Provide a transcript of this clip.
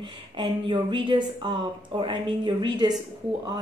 And your readers are, or I mean your readers who are